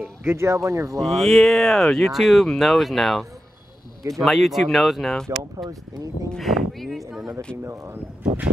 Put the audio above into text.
Good job on your vlog. Yeah, YouTube knows now. Good job. My YouTube knows now. Don't post anything with me and another female on.